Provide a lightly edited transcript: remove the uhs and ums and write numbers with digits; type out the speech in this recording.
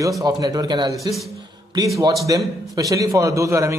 Of network analysis. Please watch them, especially for those who are having